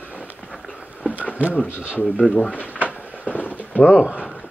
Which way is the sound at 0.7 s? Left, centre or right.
Right.